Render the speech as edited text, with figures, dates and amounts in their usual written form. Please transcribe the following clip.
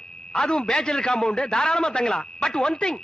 அதுவும் bachelor compound, தாராளமா தங்கலாம். But one thing.